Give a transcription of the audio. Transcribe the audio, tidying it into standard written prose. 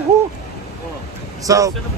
So.